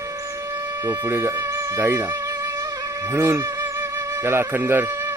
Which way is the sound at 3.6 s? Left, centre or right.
Right.